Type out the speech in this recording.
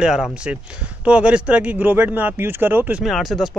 आराम से। तो अगर इस तरह की ग्रो बेड में आप यूज कर रहे हो तो इसमें 8 से 10।